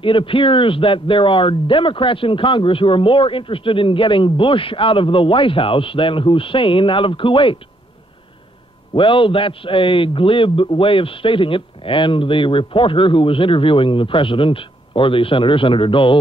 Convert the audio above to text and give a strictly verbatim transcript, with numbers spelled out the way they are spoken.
It appears that there are Democrats in Congress who are more interested in getting Bush out of the White House than Hussein out of Kuwait. Well, that's a glib way of stating it, and the reporter who was interviewing the president, or the senator, Senator Dole,